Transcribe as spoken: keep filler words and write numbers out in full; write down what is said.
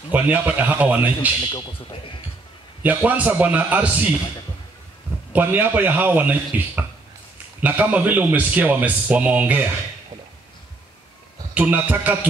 Kwa niaba ya hawa wananchi. Ya kwanza, Bwana R C, kwa niaba ya hawa wananchi, na kama vile umesikia wame, wameongea, tunataka.